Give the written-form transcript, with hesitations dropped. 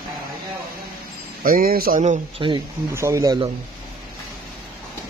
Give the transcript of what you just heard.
Ayun ngayon sa ano, sa kabila lang.